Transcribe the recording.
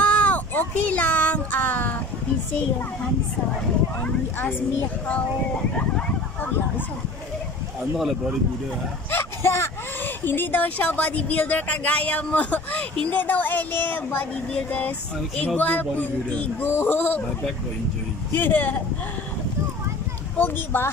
Okay lang. He say you're handsome. And he asked me how yeah, it's okay. I'm not a bodybuilder. Huh? Hindi daw siya bodybuilder kagaya mo. Hindi daw ele bodybuilders. I cannot do Igual bodybuilder. Contigo. My back got injury. Pogi ba?